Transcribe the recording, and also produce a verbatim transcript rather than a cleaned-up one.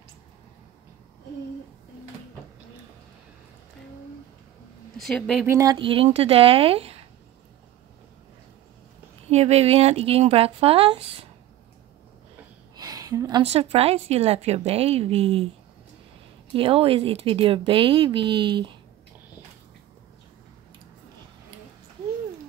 Is your baby not eating today? Your baby not eating breakfast? I'm surprised you left your baby. You always eat with your baby.